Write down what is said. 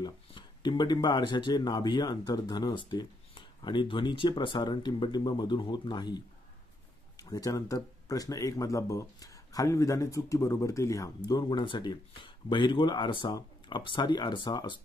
टिंबटिंब आरशाचे नाभीय अंतर धन असते आणि ध्वनीचे प्रसारण टिंबटिंबमधून होत नाही. त्याच्यानंतर प्रश्न 1 मधला ब, खालील विधाने चूक की बरोबर ते लिहा. 2 गुणांसाठी. बहिर्गोल आरसा अपसारी आरसा असतो.